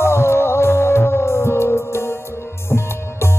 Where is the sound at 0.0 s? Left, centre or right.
Left.